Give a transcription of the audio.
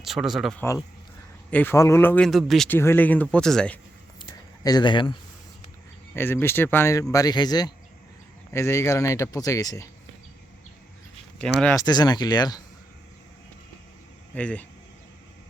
ছোট ছোট ফল, এই ফলগুলো কিন্তু বৃষ্টি হইলে কিন্তু পচে যায়। এই যে দেখেন, এই যে বৃষ্টির পানির বাড়ি খাইছে, এই যে এই কারণে এটা পচে গেছে। ক্যামেরায় আসতেছে না ক্লিয়ার। এই যে।